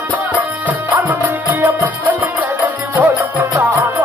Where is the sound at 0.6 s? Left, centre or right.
Right.